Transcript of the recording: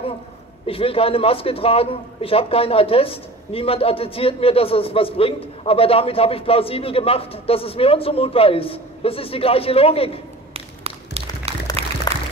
Ich will keine Maske tragen, ich habe keinen Attest, niemand attestiert mir, dass es was bringt, aber damit habe ich plausibel gemacht, dass es mir unzumutbar ist. Das ist die gleiche Logik.